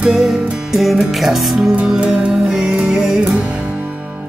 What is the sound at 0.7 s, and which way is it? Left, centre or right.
Music, centre.